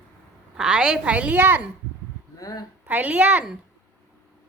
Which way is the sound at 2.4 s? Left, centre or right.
Left.